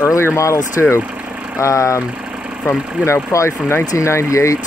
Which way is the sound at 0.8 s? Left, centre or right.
Left.